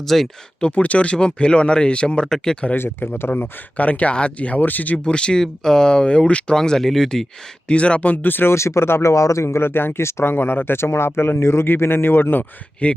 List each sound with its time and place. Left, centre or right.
0.0 s speech: centre
0.7 s speech: left
1.1 s speech: left
2.2 s speech: centre
2.7 s speech: left
3.8 s speech: left
4.6 s speech: left
5.0 s speech: left
6.5 s speech: centre
7.7 s speech: left
8.2 s speech: left
8.4 s speech: left
9.6 s speech: left
12.8 s speech: left